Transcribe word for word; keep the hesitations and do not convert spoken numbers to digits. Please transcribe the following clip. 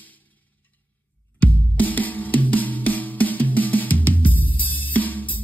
(no speech)